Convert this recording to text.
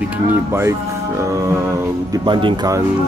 Begini baik dibandingkan.